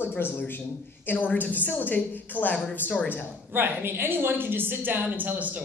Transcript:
Resolution in order to facilitate collaborative storytelling. Right, I mean, anyone can just sit down and tell a story.